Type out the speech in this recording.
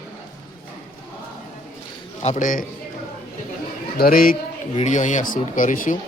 આપણે દરેક વિડીયો અહીંયા શૂટ કરીશું.